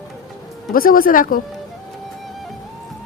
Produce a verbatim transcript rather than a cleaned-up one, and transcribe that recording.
বসে বসে দেখো।